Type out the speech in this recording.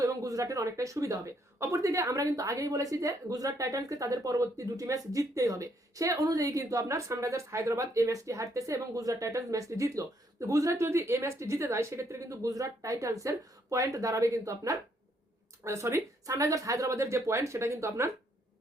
এবং গুজরাটের অনেকটাই সুবিধা হবে। অপরদিকে আমরা কিন্তু আগেই বলেছি যে গুজরাট টাইটান্সকে তাদের পরবর্তী দুটি ম্যাচ জিততেই হবে। সে অনুযায়ী কিন্তু আপনার সানরাইজার্স হায়দ্রাবাদ এই ম্যাচটি হারতেছে এবং গুজরাট টাইটান্স ম্যাচটি জিতলো। তো গুজরাট যদি এই ম্যাচটি জিতে যায়, সেক্ষেত্রে কিন্তু গুজরাট টাইটান্সের পয়েন্ট দাঁড়াবে কিন্তু আপনার, সরি, সানরাইজার্স হায়দ্রাবাদের যে পয়েন্ট সেটা কিন্তু আপনার